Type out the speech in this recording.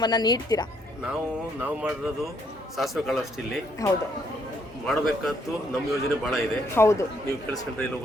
ನೀಡ್ತೀರಾ? ನಾವು ಮಾಡಿರೋದು ಸಾಸಿವೆ ಕಾಳು ಅಷ್ಟಿಲ್ಲಿ. ಮಾಡಬೇಕಾದ್ದು ನಮ್ಮ ಯೋಜನೆ ಬಹಳ ಇದೆ. ನೀವು ಕೇಳಿಸ್ಕೊಂಡ್ರೆ ಇಲ್ಲಿ.